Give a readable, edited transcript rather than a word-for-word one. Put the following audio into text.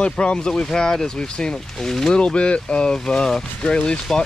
Only problems that we've had is we've seen a little bit of gray leaf spot.